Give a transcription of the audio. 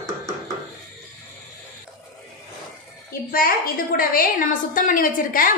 இப்போ இது கூடவே நம்ம சுத்தம் பண்ணி வச்சிருக்க